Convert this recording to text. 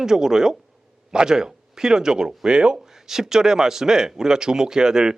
적으로요? 맞아요. 필연적으로. 왜요? 10절의 말씀에 우리가 주목해야 될